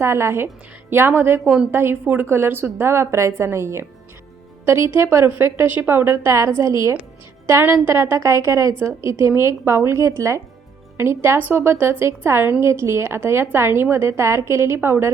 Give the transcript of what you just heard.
आला आहे. यामध्ये कोणताही फूड कलरसुद्धा वापरायचा नाही आहे. तर इथे परफेक्ट अशी पावडर तयार झाली आहे. त्यानंतर आता काय करायचं, इथे मी एक बाऊल घेतला आहे आणि त्यासोबतच एक चाळण घेतली आहे. आता या चाळणीमध्ये तयार केलेली पावडर.